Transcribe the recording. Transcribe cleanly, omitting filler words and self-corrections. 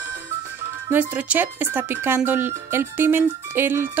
Nuestro chef está picando el